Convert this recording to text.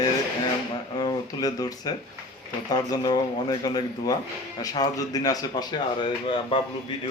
তুলে ধরছে, তো তার জন্য অনেক অনেক দোয়া। শাহাজুদ্দিন আশেপাশে আর বাবলু ভিডিও।